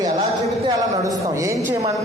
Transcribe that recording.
ఎలా చెబితే అలా నడుస్తాం, ఏం చేయమంటే.